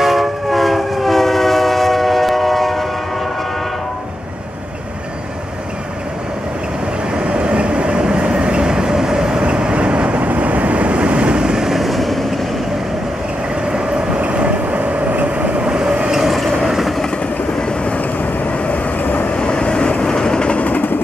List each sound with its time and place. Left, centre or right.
0.0 s train: centre
7.2 s train: right
9.4 s vehicle: right
11.7 s vehicle: centre
13.7 s train: right
16.1 s mechanisms: centre
16.6 s vehicle: centre
18.7 s vehicle: left
19.3 s train: left
20.5 s vehicle: left